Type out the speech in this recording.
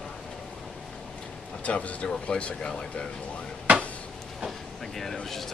How tough is it to replace a guy like that in the lineup? Again, it was just